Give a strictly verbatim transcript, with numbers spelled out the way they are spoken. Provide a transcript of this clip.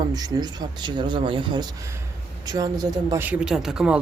Düşünüyoruz. Farklı şeyler o zaman yaparız. Şu anda zaten başka bir tane takım aldım.